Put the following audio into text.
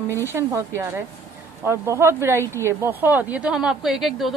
Combination बहुत प्यारा है और बहुत वैरायटी है, बहुत। ये तो हम आपको एक एक दो दो।